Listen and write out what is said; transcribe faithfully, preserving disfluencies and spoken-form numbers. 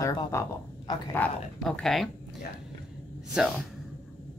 Bubble. Bubble. Okay, got it. Okay. Yeah. So.